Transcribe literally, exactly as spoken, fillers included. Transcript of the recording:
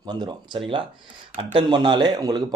வந்துடும், சரிங்களா? அட்டன் பண்ணாலே உங்களுக்கு.